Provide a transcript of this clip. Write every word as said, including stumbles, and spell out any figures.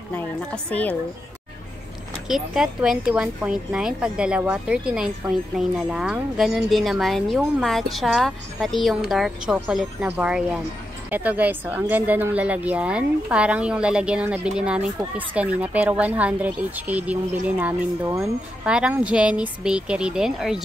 nine. Naka-sale. KitKat twenty-one point nine, pag dalawa thirty-nine point nine na lang. Ganun din naman yung matcha, pati yung dark chocolate na variant. Ito guys, so, ang ganda ng lalagyan. Parang yung lalagyan ng nabili namin cookies kanina, pero one hundred H K D yung bili namin doon. Parang Jenny's Bakery din or